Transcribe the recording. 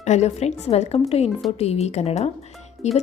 Hello friends, welcome to Info TV Kannada. ಇವತ್ತು.